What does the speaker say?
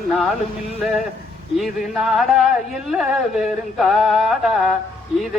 நாளும் இல்ல. இது நாடா இல்ல வெறும் காடா, இது.